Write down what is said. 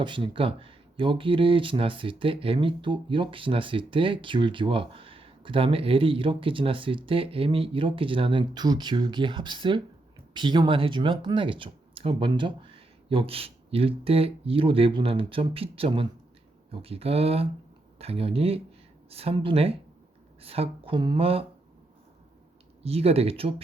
값이니까 여기를 지났을 때 M이 또 이렇게 지났을 때 기울기와 그 다음에 L이 이렇게 지났을 때 M이 이렇게 지나는 두 기울기의 합을 비교만 해주면 끝나겠죠. 그럼 먼저 여기 1대 2로 내분하는 점 P점은 여기가 당연히 3분의 4,2가 되겠죠.